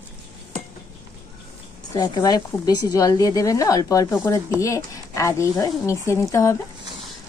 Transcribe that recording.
তো একেবারে খুব বেশি জল দিয়ে দেবেন না, অল্প অল্প করে দিয়ে আর এইভাবে মিশিয়ে নিতে হবে।